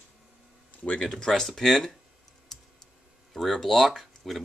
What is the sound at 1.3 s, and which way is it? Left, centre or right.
Speech, centre.